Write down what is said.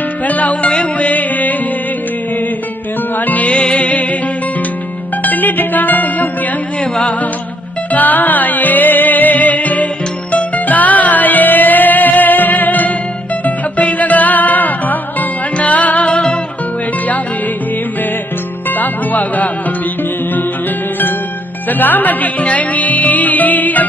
ဘယ်လောက်ဝေးဝေးဘယ်မှာနေ တနေ့တကရောက်ပြန်ခဲ့ပါသားရဲ့ သားရဲ့ အဖေစကားနာဝေကြပြီမဲ့ သားဘဝကမပြီးမြင်စကားမတည်နိုင်မီ။